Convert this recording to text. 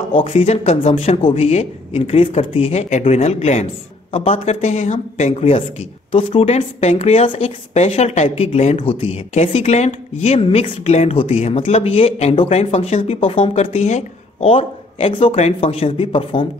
Oxygen consumption को भी ये इंक्रीज करती है एड्रेनल ग्लैंड्स। अब बात करते हैं हम पैंक्रियास की। तो स्टूडेंट्स, पैंक्रियास एक स्पेशल टाइप की ग्लैंड होती है। कैसी ग्लैंड? ये मिक्स्ड ग्लैंड होती है, मतलब ये एंडोक्राइन फंक्शंस भी परफॉर्म करती है और एक्सोक्राइन फंक्शंस भी परफॉर्म।